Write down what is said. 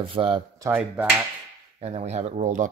Tied back, and then we have it rolled up.